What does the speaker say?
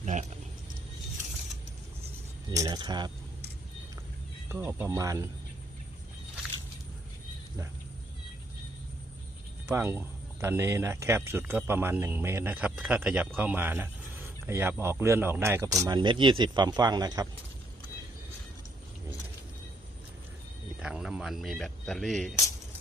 นะ นี่นะครับ ก็ประมาณ นะ กว้างตอนนี้นะแคบสุดก็ประมาณ 1 เมตรนะครับถ้าขยับเข้ามานะ ขยับออกเลื่อนออกได้ก็ประมาณเมตร20ความกว้างนะครับ มีถังน้ำมันมีแบตเตอรี่